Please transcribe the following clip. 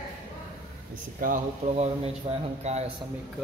Esse carro provavelmente vai arrancar essa mecânica.